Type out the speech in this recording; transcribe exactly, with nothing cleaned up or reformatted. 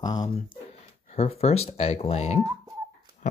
Um, her first egg laying.